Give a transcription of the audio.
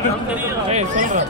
ஏய் சொல்றேன்.